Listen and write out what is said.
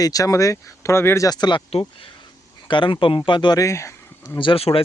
याच्यामध्ये थोडा वेळ जास्त लागतो, कारण पंपाद्वारे जर सोडायचं.